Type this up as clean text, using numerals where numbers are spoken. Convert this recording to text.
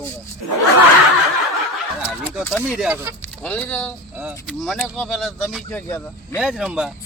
અરે હાલી તો તમે રહ્યા છો. ભલી તો. હા. મને કહો પેલા, તમે ક્યાં ગયા હતા? મેચ રમવા.